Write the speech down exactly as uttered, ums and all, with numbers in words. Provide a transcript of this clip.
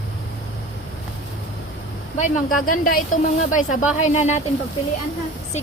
Bay, manggaganda ito mga bay. Sa bahay na natin pagpilian ha. Sige.